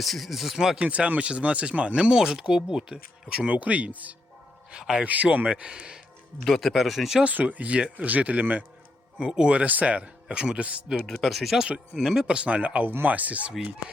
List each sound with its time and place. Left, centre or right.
0.0 s speech: centre
0.8 s a man's voice: right
4.7 s speech: centre
5.0 s a man's voice: right
5.5 s speech: centre
6.4 s speech: centre
7.3 s a man's voice: right
9.1 s a man's voice: centre
11.0 s speech: centre
12.3 s a man's voice: right